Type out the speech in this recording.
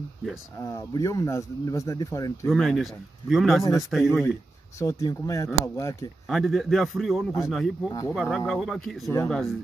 Yes. Buli omu nibazina different. Buli omu nazina style ye. So tinkumanya hati habwaki. And they are free onu kuzina hip hop, oba ragga, oba ki, so long as